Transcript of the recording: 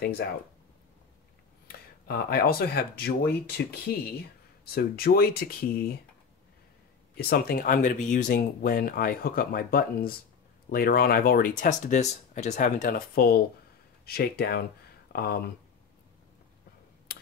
Things out. I also have Joy2Key. So Joy2Key is something I'm going to be using when I hook up my buttons later on. I've already tested this. I just haven't done a full shakedown.